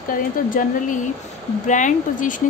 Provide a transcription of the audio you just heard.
करें तो generally brand positioning.